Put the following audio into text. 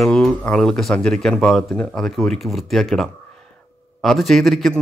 ആളുകൾക്ക് സഞ്ചരിക്കാൻ പാകത്തിന് അതൊക്കെ ഒരുക്കി വൃത്തിയാക്കിയിടാം. അത് ചെയ്തിരിക്കുന്നത്.